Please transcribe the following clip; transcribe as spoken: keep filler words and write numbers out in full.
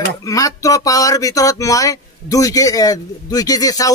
মাত্ৰ পাৱাৰ ভিতৰত মই দুই কে দুই কেজি চাউল।